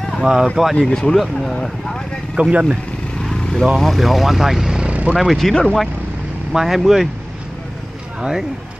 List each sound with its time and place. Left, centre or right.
0.2 s speech: centre
0.7 s speech: centre
2.4 s speech: right
3.2 s vehicle: centre
3.7 s speech: centre
4.7 s vehicle: right
5.1 s speech: centre
5.5 s speech: centre
6.5 s speech: centre
8.2 s speech: centre